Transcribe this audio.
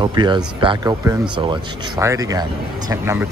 Topia is back open, so let's try it again. Attempt number